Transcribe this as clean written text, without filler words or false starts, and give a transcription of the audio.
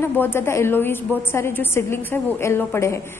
ना बहुत ज़्यादा येलोइश, बहुत सारे जो सीडलिंग्स है वो येलो पड़े हैं।